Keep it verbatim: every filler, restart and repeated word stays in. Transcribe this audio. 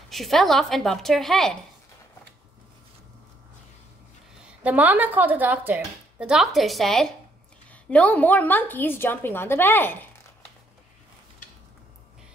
She fell off and bumped her head. The mama called the doctor. The doctor said, "No more monkeys jumping on the bed."